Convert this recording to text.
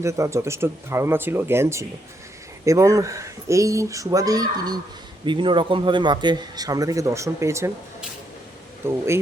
তার যথেষ্ট ধারণা ছিল, জ্ঞান ছিল এবং এই সুবাদেই তিনি বিভিন্ন রকমভাবে মাকে সামনে থেকে দর্শন পেয়েছেন। তো এই।